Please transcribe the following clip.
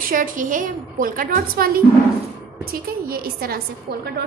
Shirt ये है polka dots वाली, ठीक है, ये इस तरह से पोल्का डॉट।